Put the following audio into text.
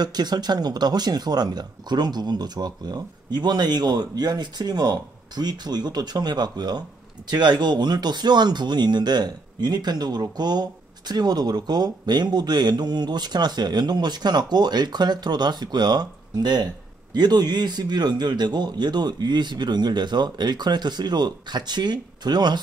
이렇게 설치하는 것보다 훨씬 수월합니다. 그런 부분도 좋았고요. 이번에 이거 리아니 스트리머 V2 이것도 처음 해봤고요. 제가 이거 오늘 또 수정한 부분이 있는데 유니팬도 그렇고 스트리머도 그렇고 메인보드에 연동도 시켜놨어요. 연동도 시켜놨고 L 커넥터로도 할 수 있고요. 근데 얘도 USB로 연결되고 얘도 USB로 연결돼서 L 커넥터 3로 같이 조정을 할